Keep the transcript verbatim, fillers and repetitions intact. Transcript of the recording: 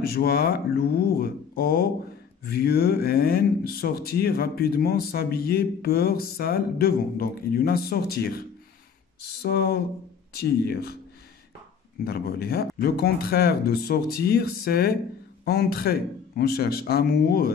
Joie, lourd, eau, vieux, haine, sortir, rapidement, s'habiller, peur, sale, devant. Donc, il y en a sortir. Sortir. Le contraire de sortir, c'est entrer. On cherche amour.